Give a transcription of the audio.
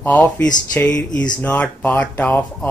Office chair is not part of